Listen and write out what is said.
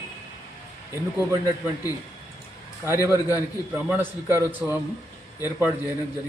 ఎన్నుకోబడినటువంటి కార్యవర్గానికి ప్రమాణ స్వీకారోత్సవం ఏర్పాటు చేయడం జరిగింది.